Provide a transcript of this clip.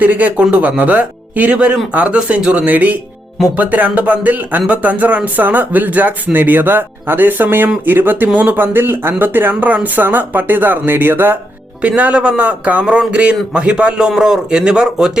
തിരികെ കൊണ്ടുവന്നത്. ഇരുവരും അർദ്ധ സെഞ്ചുറി നേടി. 32 പന്തിൽ 55 റൺസാണ് will jacks നേടിയത്. അതേസമയം 23 പന്തിൽ 52 റൺസാണ് പട്ടിദാർ നേടിയത്. പിന്നാലെ വന്ന കാമറോൺ ഗ്രീൻ, മഹിപാൽ ലോംറോർ എന്നിവർ ഒറ്റ